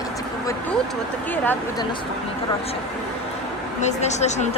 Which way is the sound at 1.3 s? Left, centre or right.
Centre.